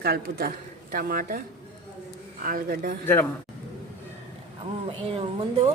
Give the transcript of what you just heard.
కలుపుతా. టమాటా, ఆలుగడ్డ. ముందు.